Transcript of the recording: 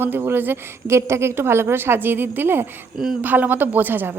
বললো যে গেটটাকে একটু ভালো করে সাজিয়ে দিলে ভালো মতো বোঝা যাবে।